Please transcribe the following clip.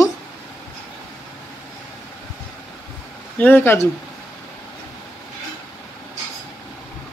ए काजू.